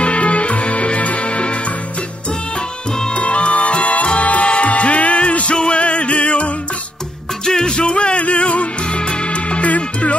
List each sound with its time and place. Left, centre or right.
0.0 s music: left
3.1 s music: left
7.4 s music: left